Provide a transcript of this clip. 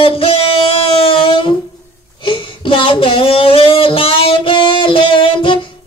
Maka.